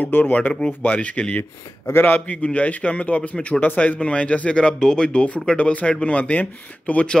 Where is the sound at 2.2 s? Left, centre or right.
Left.